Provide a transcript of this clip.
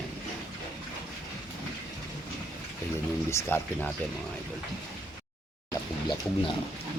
Ganyan yung diskarte natin, mga idol. Lapog-lapog na.